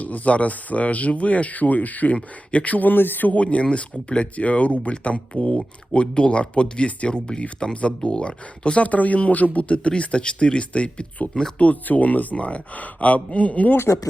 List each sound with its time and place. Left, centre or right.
0.0 s speech: left
2.1 s speech: left
3.4 s speech: left
7.1 s speech: left
8.9 s speech: left